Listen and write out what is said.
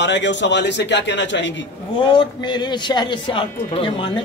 मारा गया, उस हवाले से क्या कहना चाहेंगी? वोट मेरे शहर सियालकोट की अमानत।